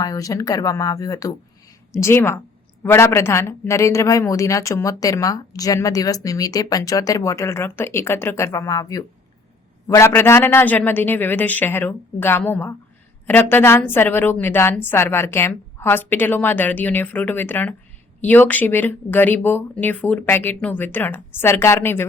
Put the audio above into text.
આયોજન કરવામાં આવ્યું હતું, જેમાં વડાપ્રધાન નરેન્દ્રભાઈ મોદીના 74મા જન્મદિવસ નિમિત્તે 75 બોટલ રક્ત એકત્ર કરવામાં આવ્યું. વડાપ્રધાનના જન્મદિને વિવિધ શહેરો, ગામોમાં રક્તદાન, સર્વરોગ નિદાન સારવાર કેમ્પ, હોસ્પિટલોમાં દર્દીઓને ફ્રૂટ વિતરણ, યોગ શિબિર, ગરીબોને ફૂડ પેકેટનું વિતરણ, સરકારની વિવિધ